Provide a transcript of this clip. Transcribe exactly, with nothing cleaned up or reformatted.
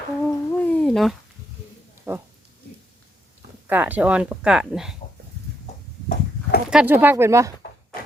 โอ้ยเนาะ โอ้ ประกาศชะออนประกาศนะ ขั้นชมพักเป็นบ่?